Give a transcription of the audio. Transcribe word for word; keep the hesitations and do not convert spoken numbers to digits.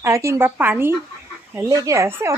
কিংবা পানি লেগে আছে।